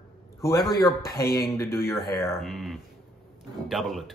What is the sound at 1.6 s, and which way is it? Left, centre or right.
Speech, centre.